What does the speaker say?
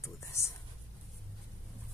Dudas.